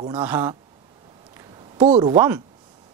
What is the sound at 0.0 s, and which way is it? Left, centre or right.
Speech, centre.